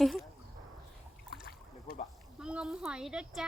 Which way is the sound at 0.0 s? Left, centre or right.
Centre.